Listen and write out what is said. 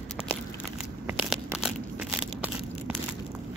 (no speech)